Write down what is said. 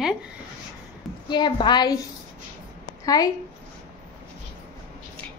हैं। ये है भाई, हाय।